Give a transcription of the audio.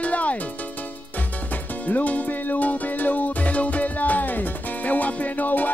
Lie. Luby, Luby, Luby, Luby, lie. Me want to know.